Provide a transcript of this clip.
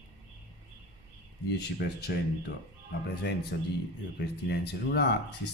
10% la presenza di pertinenze rurali,